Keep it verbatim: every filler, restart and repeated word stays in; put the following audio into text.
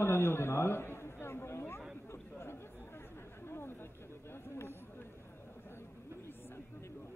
Dernier au démarrage.